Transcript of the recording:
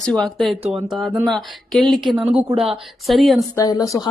ಆಗ್ತಾ ಇತ್ತು ಅಂತ. ಅದನ್ನ ಕೇಳಲಿಕ್ಕೆ ನನಗೂ ಕೂಡ ಸರಿ ಅನಿಸ್ತಾ ಇಲ್ಲ. ಸೊ.